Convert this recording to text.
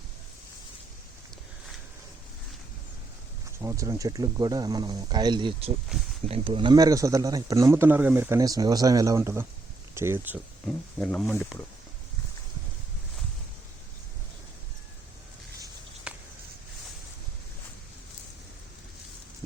సంవత్సరం చెట్లకు కూడా మనం కాయలు తీయచ్చు. అంటే ఇప్పుడు నమ్మారుగా సోదరులారా, ఇప్పుడు నమ్ముతున్నారుగా మీరు, కనీసం వ్యవసాయం ఎలా ఉంటుందో చేయొచ్చు. మీరు నమ్మండి ఇప్పుడు.